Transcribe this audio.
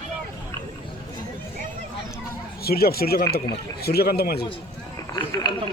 Suryakanta Kumar, Suryakanta Majhi.